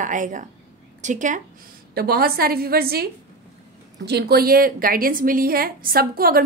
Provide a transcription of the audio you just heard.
आएगा, ठीक है। तो बहुत सारे व्यूवर्स जी जिनको ये गाइडेंस मिली है, सबको अगर।